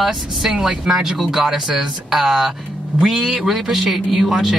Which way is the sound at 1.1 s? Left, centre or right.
Centre.